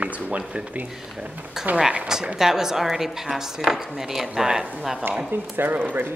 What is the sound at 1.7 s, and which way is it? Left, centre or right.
Speech, centre.